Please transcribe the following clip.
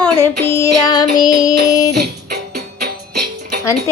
Pyramid. અંતે.